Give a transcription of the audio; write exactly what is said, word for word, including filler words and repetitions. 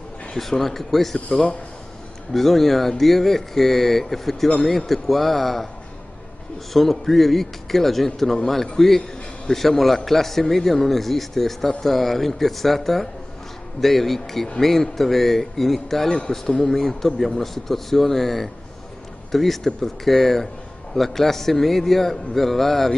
Ci sono anche questi, però bisogna dire che effettivamente qua sono più i ricchi che la gente normale. Qui, diciamo, la classe media non esiste, è stata rimpiazzata dai ricchi, mentre in Italia in questo momento abbiamo una situazione triste perché la classe media verrà.